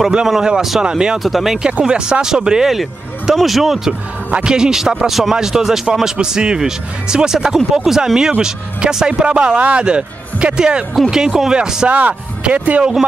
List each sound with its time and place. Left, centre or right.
0.4 s speech: centre
1.2 s speech: centre
1.7 s speech: right
4.3 s speech: centre
11.9 s speech: right